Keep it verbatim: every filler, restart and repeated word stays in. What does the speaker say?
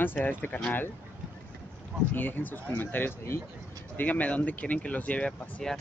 Suscríbanse a este canal y dejen sus comentarios ahí. Díganme dónde quieren que los lleve a pasear.